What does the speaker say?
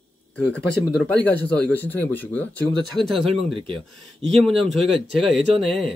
급하신 분들은 빨리 가셔서 이거 신청해 보시고요. 지금부터 차근차근 설명드릴게요. 이게 뭐냐면 제가 예전에